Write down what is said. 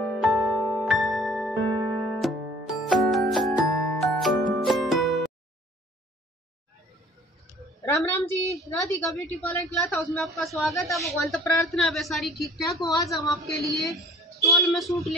Ram Ram ji, Radhika beauty parlour cloth house में आपका स्वागत है। भगवान तो प्रार्थना है सारी ठीक ठाक हो। आज हम आपके लिए तोल में सूट।